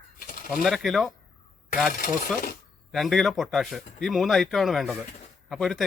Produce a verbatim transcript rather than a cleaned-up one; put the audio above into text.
ഒന്നര കിലോ രാജ്ഫോസ്, രണ്ട് kilo potash, ഈ മൂന്ന് ഐറ്റമാണ് വേണ്ടത്. അപ്പോൾ ഒരു.